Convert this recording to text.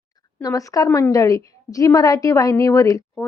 नमस्कार मंडळी, झी मराठी वाहिनीवरील.